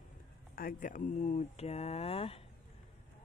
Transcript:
Agak mudah.